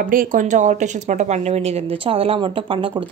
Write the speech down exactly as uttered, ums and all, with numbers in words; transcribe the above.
அப்படியே கொஞ்சம் ஆல்ட்ரேஷன்ஸ் மட்டும் பண்ண வேண்டியது இருந்துச்சு. அதெல்லாம் மட்டும் பண்ண கொடுத்து.